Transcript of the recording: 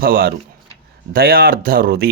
వారు దయార్థ హృదయం.